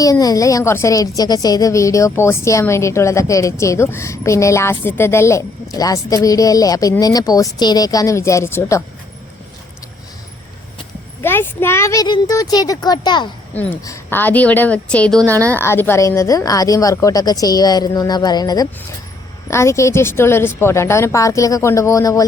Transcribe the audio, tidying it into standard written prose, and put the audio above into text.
ചെയ്യുന്നില്ല, ഞാൻ കുറച്ചേരം എഡിറ്റൊക്കെ ചെയ്ത് വീഡിയോ പോസ്റ്റ് ചെയ്യാൻ വേണ്ടിയിട്ടുള്ളതൊക്കെ എഡിറ്റ് ചെയ്തു. പിന്നെ ലാസ്റ്റത്തേതല്ലേ, ലാസ്റ്റത്തെ വീഡിയോ അല്ലേ, അപ്പോൾ ഇന്ന് തന്നെ പോസ്റ്റ് ചെയ്തേക്കാന്ന് വിചാരിച്ചു കേട്ടോ. ഗൈസ്, ഞാൻ വരുന്നു ചെയ്തുക്കോട്ടോ. ആദ്യം ഇവിടെ ചെയ്തു എന്നാണ് ആദ്യം പറയുന്നത്. ആദ്യം വർക്കൗട്ടൊക്കെ ചെയ്യുമായിരുന്നു എന്നാണ് പറയുന്നത്. ആദ്യം ഏറ്റവും ഇഷ്ടമുള്ളൊരു സ്പോട്ടാണ് കേട്ടോ. അവനെ പാർക്കിലൊക്കെ കൊണ്ടുപോകുന്ന പോലെ.